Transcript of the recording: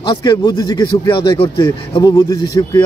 আজকে মোদিজিকে শুক্রিয়া আদায় করছে এবং মোদিজি শুক্রিয়া।